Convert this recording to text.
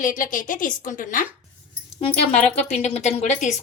ప్లేట్లోకి అయితే తీసుకుంటున్నా. ఇంకా మరొక పిండి ముద్దను కూడా.